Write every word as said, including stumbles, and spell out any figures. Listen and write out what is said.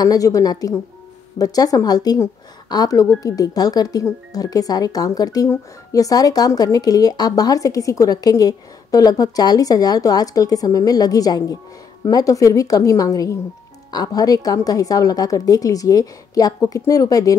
खाना जो बनाती हूँ, बच्चा संभालती हूँ, आप लोगों की देखभाल करती हूँ, घर के सारे काम करती हूँ। ये सारे काम करने के लिए आप बाहर से किसी को रखेंगे तो लगभग चालीस हज़ार तो आजकल के समय में लग ही जाएंगे। मैं तो फिर भी कम ही मांग रही हूँ। आप हर एक काम का हिसाब लगा कर देख लीजिए कि आपको कितने रुपए देना।